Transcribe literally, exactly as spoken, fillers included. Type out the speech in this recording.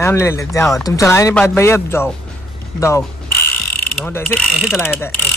हम ले ले जाओ, तुम चला ही नहीं पाते भैया, जाओ दाओ नो, ऐसे ऐसे चलाया जाता है।